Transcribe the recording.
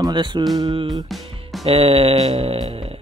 様です。